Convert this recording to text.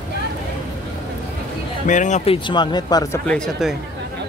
Meron nga fridge magnet para sa place na to eh.